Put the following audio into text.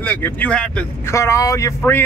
Look, if you have to cut all your friends.